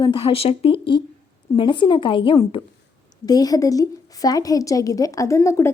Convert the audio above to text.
ಶಕ್ತಿ ಈ ಮೆಣಸಿನಕಾಯಿಗೆ ಉಂಟು. ದೇಹದಲ್ಲಿ ಫ್ಯಾಟ್ ಹೆಚ್ಚಾಗಿದ್ದರೆ ಅದನ್ನು ಕೂಡ.